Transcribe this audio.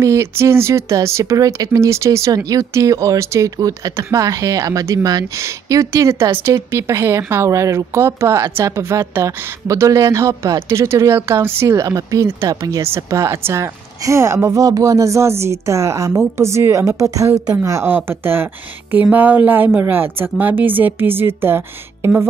Chin zy ta Separate Administration, UT or Statehood atahmâ he ama demand. UT nata state piepa he hmo rairuna kawpa a châpa vâta Bodoland hawhpa Territorial Council ama pie nata pangiasapa a châ. He ama vaw buana zawzi ta âmopazy ama pathao ta ngâ awpa ta, keimo Lai, Mara, Chakma BJP zy ta eima